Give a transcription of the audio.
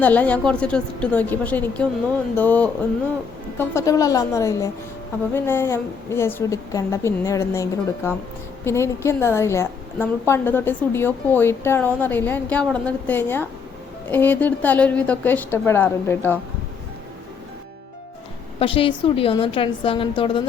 അല്ല, ഞാൻ കുറച്ച് ഡ്രസ്സ് ഇട്ട് നോക്കി, പക്ഷേ എനിക്കൊന്നും എന്തോ ഒന്നും കംഫർട്ടബിൾ അല്ല എന്നറിയില്ലേ. അപ്പോൾ പിന്നെ ഞാൻ വിചാരിച്ചു എടുക്കണ്ട, പിന്നെ എവിടെ നിന്നെങ്കിലും എടുക്കാം. പിന്നെ എനിക്ക് എന്താണെന്നറിയില്ല, നമ്മൾ പണ്ട് തൊട്ടേ സുഡിയോ പോയിട്ടാണോ എന്നറിയില്ല, എനിക്ക് അവിടെ നിന്ന് എടുത്തു കഴിഞ്ഞാൽ ഏതെടുത്താലും ഒരു വിധമൊക്കെ ഇഷ്ടപ്പെടാറുണ്ട് കേട്ടോ. പക്ഷേ ഈ സ്റ്റുഡിയോന്ന് ട്രെൻഡ്സ് അങ്ങനത്തെ.